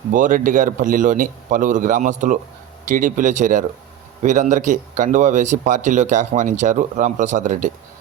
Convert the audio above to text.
బోరెడ్డిగారిపల్లిలోని పలువురు గ్రామస్తులు టీడీపీలో చేరారు. వీరందరికీ కండువా వేసి పార్టీలోకి ఆహ్వానించారు రాంప్రసాద్ రెడ్డి.